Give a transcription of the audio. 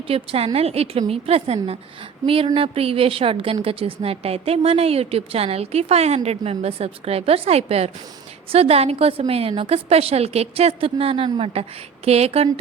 YouTube channel ఇట్లు మీ ప్రసన్న. మీరు నా ప్రీవియస్ షార్ట్ కనుక చూసినట్టయితే మన యూట్యూబ్ ఛానల్కి 500 మెంబర్స్ సబ్స్క్రైబర్స్ అయిపోయారు. సో దానికోసమే నేను ఒక స్పెషల్ కేక్ చేస్తున్నాను అనమాట. కేక్ అంటూ.